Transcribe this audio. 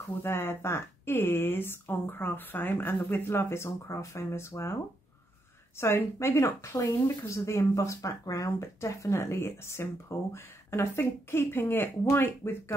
There, that is on craft foam, and the With Love is on craft foam as well. So maybe not clean because of the embossed background, but definitely simple. And I think keeping it white with